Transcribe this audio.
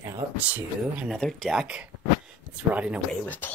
Out to another deck that's rotting away with